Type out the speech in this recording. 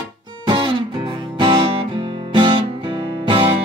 (no speech)